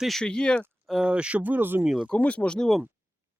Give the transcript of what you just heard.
Те, що є, щоб ви розуміли, комусь, можливо,